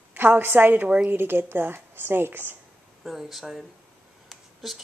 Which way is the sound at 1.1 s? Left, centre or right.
Right.